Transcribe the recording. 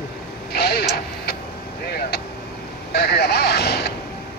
Ahí. Diga. ¿Era que llamaba?